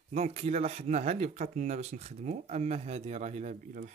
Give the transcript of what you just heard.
Donc الا لاحظنا ها اللي بقات لنا باش نخدمو، اما هذه راه الا.